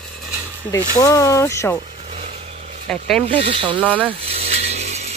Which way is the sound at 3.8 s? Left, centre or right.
Centre.